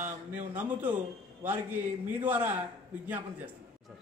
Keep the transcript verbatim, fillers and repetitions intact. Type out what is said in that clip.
మేము నమ్ముతూ వారికి మీ ద్వారా విజ్ఞాపన చేస్తున్నాం.